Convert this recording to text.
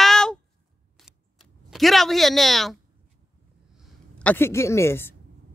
Get over here now. I keep getting this.